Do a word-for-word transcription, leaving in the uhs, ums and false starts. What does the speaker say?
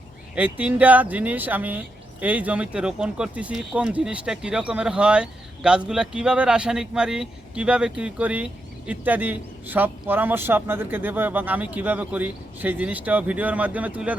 এই তিনটা জিনিস আমি এই জমিতে রোপণ করতেছি। কোন জিনিসটা কীরকমের হয়, গাছগুলা কিভাবে রাসায়নিক মারি, কিভাবে কী করি ইত্যাদি সব পরামর্শ আপনাদেরকে দেবো এবং আমি কিভাবে করি সেই জিনিসটাও ভিডিওর মাধ্যমে তুলে।